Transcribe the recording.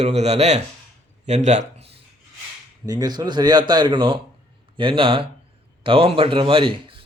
தானே என்றார். நீங்கள் சொன்ன சரியாக தான் இருக்கணும். ஏன்னா தவம் பண்ணுற மாதிரி.